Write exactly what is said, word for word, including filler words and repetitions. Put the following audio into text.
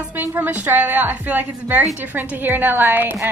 Being from Australia, I feel like it's very different to here in L A.